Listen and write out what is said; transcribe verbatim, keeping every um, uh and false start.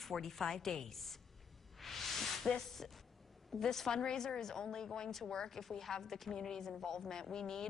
forty-five days. This, this fundraiser is only going to work if we have the community's involvement. We need